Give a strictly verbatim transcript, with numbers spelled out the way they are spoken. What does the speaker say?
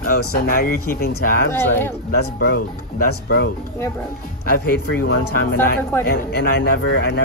Oh, so now you're keeping tabs? Like, I am. that's broke. That's broke. You're broke. I paid for you one time and I Stop recording me. and, and I never I never.